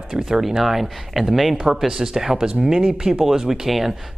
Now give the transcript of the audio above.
Through 39. And the main purpose is to help as many people as we can.